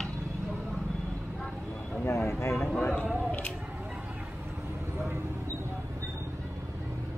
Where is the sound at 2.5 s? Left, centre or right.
Centre.